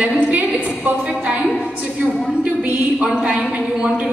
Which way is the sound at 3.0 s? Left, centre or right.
Centre.